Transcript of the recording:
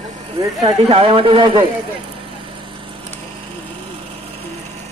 वेटसाठी शाळेमध्ये जायचंय.